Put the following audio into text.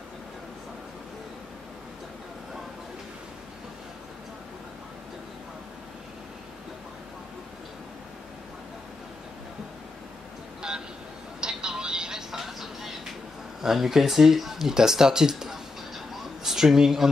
And you can see it has started streaming on.